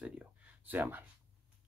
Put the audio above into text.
Video. So yeah, man.